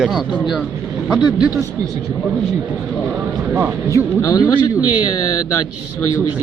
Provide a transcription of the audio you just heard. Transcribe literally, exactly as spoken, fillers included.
А, там я. А де, де той списочок? Подождите. А, Ю, от Юрій А он может Юрійович. Мне дать свою Слушай,